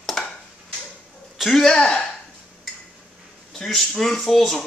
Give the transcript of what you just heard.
To that, 2 spoonfuls of